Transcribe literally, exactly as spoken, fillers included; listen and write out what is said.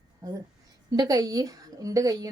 അത് എന്റെ കൈ എന്റെ കൈ.